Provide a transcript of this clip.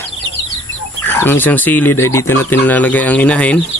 Ang isang silid ay dito natin lalagay ang inahin.